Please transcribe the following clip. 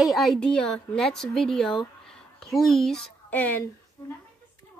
Idea next video, please. And.